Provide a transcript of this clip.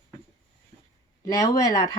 แล้วเวลา